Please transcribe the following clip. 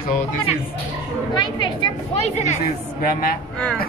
So this is Lionfish, they're poisonous. This is grandma.